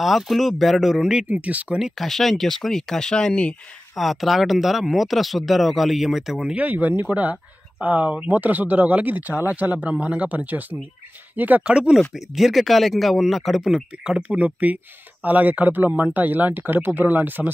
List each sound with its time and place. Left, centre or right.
0.0 s speech: centre
1.3 s speech: right
2.0 s speech: centre
3.9 s speech: centre
6.5 s speech: right
11.6 s speech: centre
12.1 s speech: centre
14.1 s speech: right